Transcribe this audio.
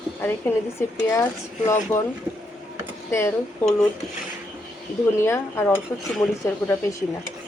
আর এখানে দিছি পেঁয়াজ, লবণ, তেল, হলুদ, ধনিয়া আর অল্প একটু মরিচের গুঁড়া, বেশি না।